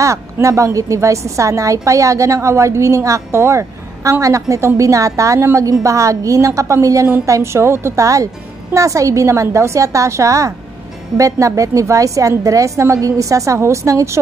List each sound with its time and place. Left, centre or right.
0.0 s a woman's voice: right